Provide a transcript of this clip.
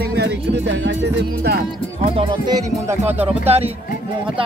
Ngwianri krüte, aisete mun tä jändrän teri, mun tä kädärä bätari, mun jata.